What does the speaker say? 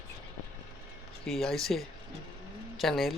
কি আইসে চ্যানেল।